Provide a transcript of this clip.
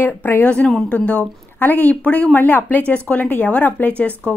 ప్రయోజనం ఉంటుందో, అలాగే ఇప్పుడు మళ్ళీ అప్లై చేసుకోవాలంటే ఎవరు అప్లై చేసుకోవాలి.